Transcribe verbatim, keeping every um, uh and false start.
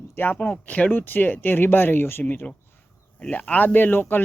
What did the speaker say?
તે આપણો ખેડૂત છે તે રીબા રહ્યો છે મિત્રો. એટલે આ બે લોકલ.